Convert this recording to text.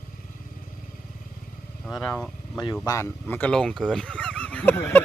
แต่ว่าเรามาอยู่บ้านมันก็โล่งเกิน